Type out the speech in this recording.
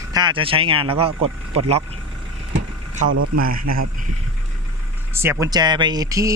ถ้าจะใช้งานแล้วก็กดปลดล็อก เข้ารถมานะครับ เสียบกุญแจไปที่